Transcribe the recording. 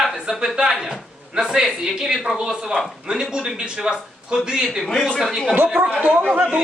За питання на сесії, яке він проголосував. Ми не будемо більше вас ходити, мусорниками. До проктолога.